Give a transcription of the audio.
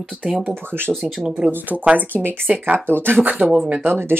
Muito tempo, porque eu estou sentindo um produto quase que meio que secar pelo tempo que eu tô movimentando.